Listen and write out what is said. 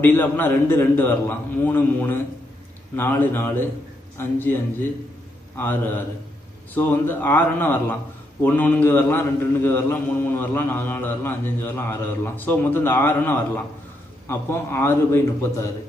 அப்படி இல்லை அப்படின்னா 2 2 வரலாம், 3 3, 4 4, 5 5, 6 6. ஸோ வந்து 6ன்னா வரலாம். 1 1 வரலாம், 2 2 வரலாம், 3 3 வரலாம், 4 4 வரலாம், 5 5 வரலாம், 6 வரலாம். ஸோ மொத்தம் இந்த 6ன்னா வரலாம். அப்போ 6/36.